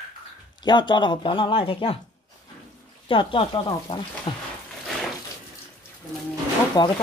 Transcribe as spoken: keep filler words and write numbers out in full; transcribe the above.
Cho cho nó hộp nó lại thế kia. Cho cho cho nó hộp nó. Có bỏ cái.